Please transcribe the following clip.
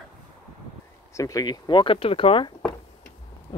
Simply walk up to the car.